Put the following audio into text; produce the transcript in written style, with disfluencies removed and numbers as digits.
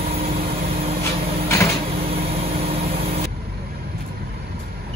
(no speech)